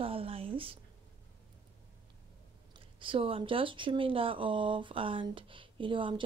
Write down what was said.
Lines. So I'm just trimming that off, and I'm